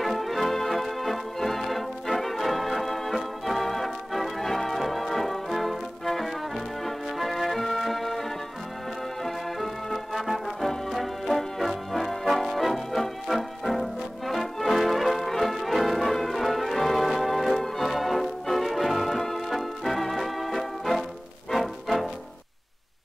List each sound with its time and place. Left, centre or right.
0.0 s organ: centre
9.2 s music: centre
10.9 s brass instrument: centre
19.5 s music: centre